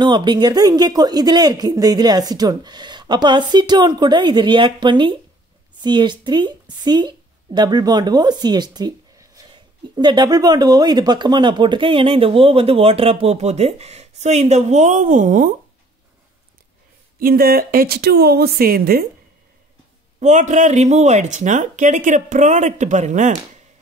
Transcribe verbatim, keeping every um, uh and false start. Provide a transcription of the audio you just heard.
அப்படிங்கிறது இங்கே இதில் இருக்குது, இந்த இதில் அசிட்டோன். அப்போ அசிட்டோன் கூட இது ரியாக்ட் பண்ணி C H three C double bond O C H three. இந்த டபுள் பாண்ட் ஓவை இது பக்கமாக நான் போட்டிருக்கேன், ஏன்னா இந்த ஓ வந்து வாட்டராக போக போகுது. ஸோ இந்த ஓவும் இந்த ஹெச் டூ ஓவும் சேர்ந்து வாட்டராக ரிமூவ் ஆயிடுச்சுன்னா கிடைக்கிற ப்ராடக்ட் பாருங்களேன்.